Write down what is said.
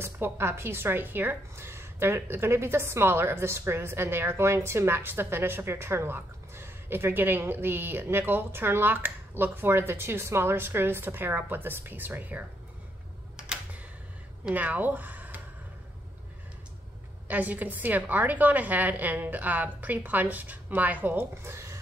This piece right here, they're going to be the smaller of the screws, and they are going to match the finish of your TurnLock. If you're getting the nickel TurnLock, look for the two smaller screws to pair up with this piece right here. Now, as you can see, I've already gone ahead and pre-punched my hole.